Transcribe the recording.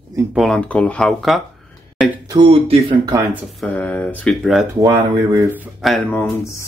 In Poland called Chałka. Make two different kinds of sweet bread. One with almonds,